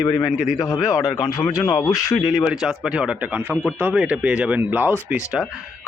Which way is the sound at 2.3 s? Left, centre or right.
Centre.